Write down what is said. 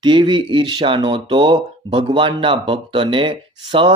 તેવી ઈર્ષાનો તો ભગવાનના ભક્તને.